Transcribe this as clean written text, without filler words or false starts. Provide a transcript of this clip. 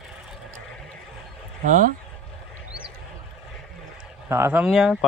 हाँ? ना समझा।